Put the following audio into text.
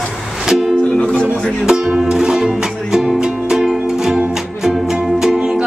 Se le nota.